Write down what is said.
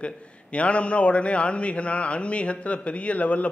ஞானம்னா உடனே ஆன்மீகத்தில் பெரிய லெவலில்.